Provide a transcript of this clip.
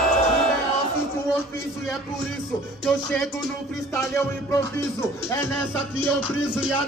É ossos do ofício e é por isso que eu chego no freestyle, eu improviso. É nessa que eu briso e a